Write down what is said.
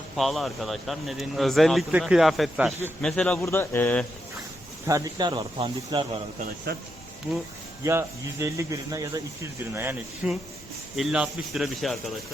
Pahalı arkadaşlar. Nedenini Özellikle kıyafetler. Mesela burada terlikler var, pandikler var arkadaşlar. Bu ya 150 grivna ya da 200 grivna. Yani şu 50-60 lira bir şey arkadaşlar.